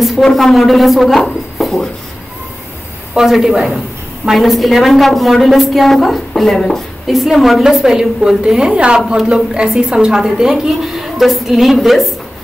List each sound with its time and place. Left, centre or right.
0.2 s speech: centre
3.2 s a woman's voice: centre
7.6 s a woman's voice: centre